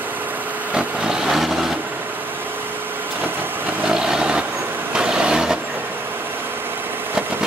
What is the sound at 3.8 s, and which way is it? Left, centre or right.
Vehicle, centre.